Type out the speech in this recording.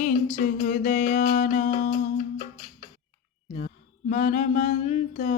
హృదయాన మనమంతా.